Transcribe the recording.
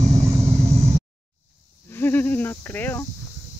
No creo.